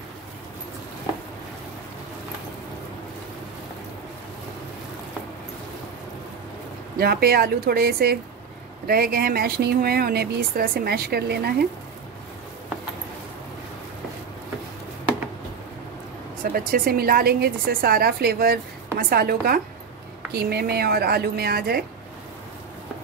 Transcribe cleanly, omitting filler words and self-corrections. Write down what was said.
जहाँ पे आलू थोड़े से रह गए हैं, मैश नहीं हुए हैं, उन्हें भी इस तरह से मैश कर लेना है। सब अच्छे से मिला लेंगे जिससे सारा फ्लेवर मसालों का कीमे में और आलू में आ जाए।